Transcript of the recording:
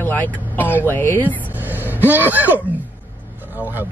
Like always. I don't have